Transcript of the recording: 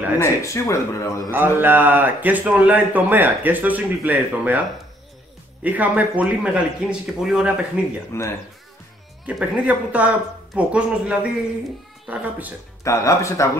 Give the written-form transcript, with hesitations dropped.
Έτσι. Ναι, σίγουρα δεν προλάβαμε να το δείξουμε. Αλλά και στο online τομέα και στο single player τομέα είχαμε πολύ μεγάλη κίνηση και πολύ ωραία παιχνίδια. Και παιχνίδια που ο κόσμος δηλαδή τα αγάπησε. Τα αγάπησε, τα.